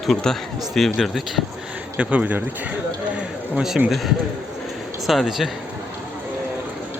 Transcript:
Turda isteyebilirdik, yapabilirdik. Ama şimdi sadece.